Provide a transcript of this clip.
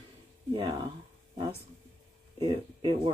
Yeah, that's it. It works.